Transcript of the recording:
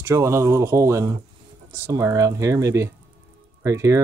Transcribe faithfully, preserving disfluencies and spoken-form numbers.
Drill another little hole in somewhere around here, maybe right here.